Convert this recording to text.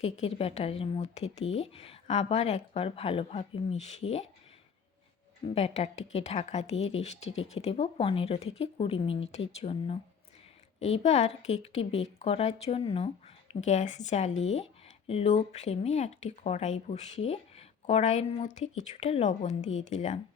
কেকের ব্যাটারের মধ্যে দিয়ে আবার একবার ভালোভাবে মিশিয়ে ব্যাটারটিকে ঢাকা দিয়ে রেস্টে রেখে দেবো 15 থেকে 20 মিনিটের জন্য। এইবার কেকটি বেক করার জন্য গ্যাস জ্বালিয়ে লো ফ্লেমে একটি কড়াই বসিয়ে কড়াইয়ের মধ্যে কিছুটা লবণ দিয়ে দিলাম।